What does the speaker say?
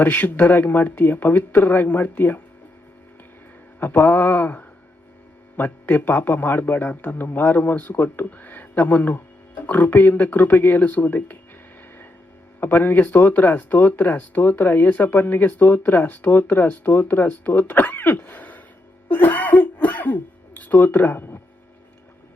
ಪರಿಶುದ್ಧರಾಗಿ ಮಾಡ್ತೀಯ, ಪವಿತ್ರರಾಗಿ ಮಾಡ್ತೀಯ. ಅಪ್ಪ, ಮತ್ತೆ ಪಾಪ ಮಾಡಬೇಡ ಅಂತಂದು ಮಾರು ಮನಸ್ಸು ಕೊಟ್ಟು ನಮ್ಮನ್ನು ಕೃಪೆಯಿಂದ ಕೃಪೆಗೆ ಏಲಿಸುವುದಕ್ಕೆ ಅಪ್ಪ ನಿನಗೆ ಸ್ತೋತ್ರ, ಸ್ತೋತ್ರ, ಸ್ತೋತ್ರ. ಏಸಪ್ಪ ನಿನಗೆ ಸ್ತೋತ್ರ, ಸ್ತೋತ್ರ, ಸ್ತೋತ್ರ, ಸ್ತೋತ್ರ, ಸ್ತೋತ್ರ.